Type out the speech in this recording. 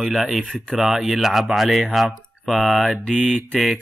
يلاقي فكرة يلعب عليها. ف D takes.